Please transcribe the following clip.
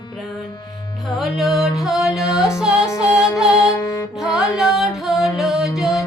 প্রাণ। ঢল ঢল শশধর, ঢল ঢল।